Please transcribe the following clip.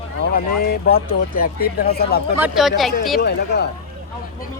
อ๋อวันนี้บอสโจแจกทิปนะครับสำหรับคน บอสโจแจกทิป ด้วยแล้วก็